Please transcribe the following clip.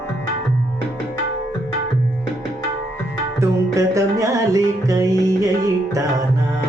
ಟೊಂಕದ ಮ್ಯಾಲೆ ಕೈಯ ಇಟ್ಟಾನ.